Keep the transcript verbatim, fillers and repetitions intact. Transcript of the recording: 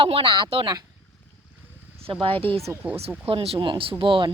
หัวหน้าต้นน่ะ สบายดีสุขุสุคนสุหมองสุบอน